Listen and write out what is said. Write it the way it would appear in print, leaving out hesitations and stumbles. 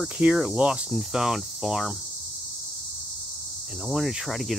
Here at Lost and Found Farm, and I want to try to get